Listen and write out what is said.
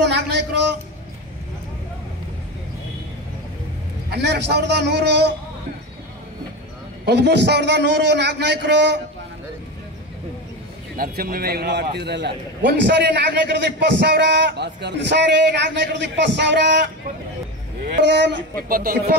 ನಾಗನಾಯಕರು 12,100, 13,100 ನಾಗನಾಯಕರು. ನರಸಿಂಹನೇ ಇವರು ಆಡ್ತಿದ್ರಲ್ಲ. ಒಂದ್ಸಾರಿ ನಾಗನಾಯಕರದ್ದು 20,000, ಒಂದ್ಸಾರಿ ನಾಗನಾಯಕರದ್ದು 20,000. 21.